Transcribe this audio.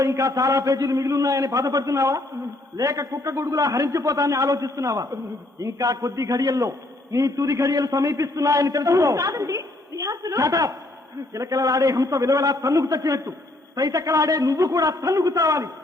ఇంకా చాలా పేజీలు మిగిలిన్నాయని బాధపడుతున్నావా? లేక కుక్క గొడుగులా హరించిపోతానని ఆలోచిస్తున్నావా? ఇంకా కొద్ది ఘడియల్లో నీ తుది ఘడియలు సమీపిస్తున్నాయని తెలుసుకో. కాదండి, రిహార్సల్. Shut up! కిలకిలలాడే హంస విలవలా తన్నుకు చచ్చినట్టు తైతక్కలాడే నువ్వు కూడా తన్నుకు చావాలి.